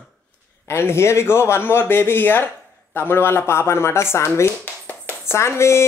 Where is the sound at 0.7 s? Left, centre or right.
Left.